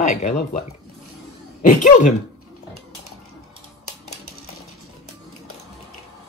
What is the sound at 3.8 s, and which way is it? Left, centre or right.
Typewriter, left.